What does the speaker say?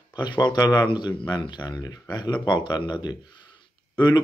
Baş paltarlarımızı mənimsənilir. Fəhlə paltarı nədir? Ölü.